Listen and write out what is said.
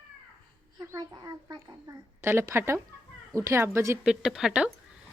তাহলে ফাটাও, উঠে আব্বাজির পেটটা ফাটাও।